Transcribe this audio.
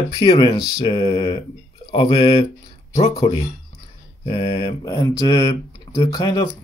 Appearance of a broccoli, and the kind of